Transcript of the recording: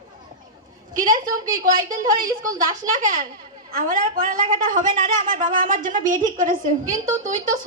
কিরে চুমকি, কয়েকদিন ধরে স্কুল যাস না কেন? আমার আর পড়ালেখাটা হবে না রে, আমার বাবা আমার জন্য বিয়ে ঠিক করেছে। কিন্তু তুই তো।